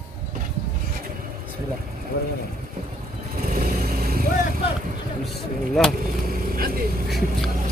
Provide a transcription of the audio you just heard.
Bismillah. Bismillah.